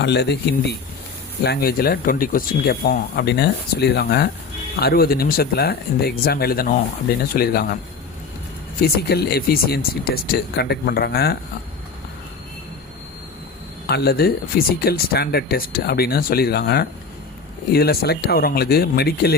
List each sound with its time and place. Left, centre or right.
0.0 s speech: left
8.8 s speech: left
13.8 s speech: left